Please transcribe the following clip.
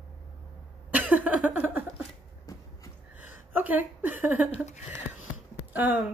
Okay.